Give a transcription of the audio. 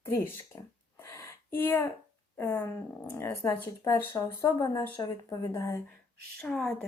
Трішки. І, значить, перша особа наша відповідає: Schade.